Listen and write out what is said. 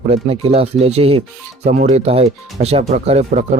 प्रयत्न केला असल्याचेही समोर येत आहे. अशा प्रकारे प्रकरण.